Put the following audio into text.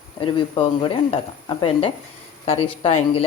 ഒരു വിഭവം കൂടി ഉണ്ടാക്കാം. അപ്പോൾ എന്റെ കറി ഇഷ്ടമായെങ്കിൽ.